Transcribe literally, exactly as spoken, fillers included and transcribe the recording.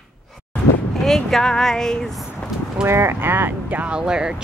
Hey guys, we're at Dollar